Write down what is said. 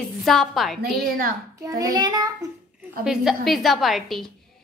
Pizza party. नहीं लेना। क्यों नहीं लेना? Pizza party.